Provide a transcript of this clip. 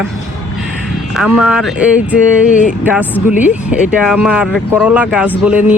আমার এই যে গাছগুলি, এটা আমার করলা গাছ বলে নিয়ে।